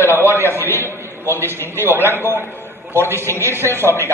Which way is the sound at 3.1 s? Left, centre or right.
Left.